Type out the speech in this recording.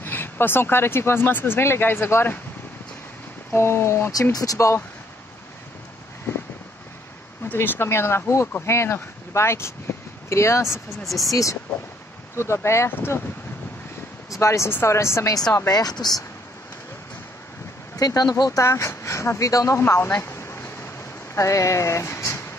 Passou um cara aqui com as máscaras bem legais agora, com um time de futebol. Muita gente caminhando na rua, correndo, de bike, criança fazendo exercício, tudo aberto. Os bares e restaurantes também estão abertos. Tentando voltar à vida ao normal, né?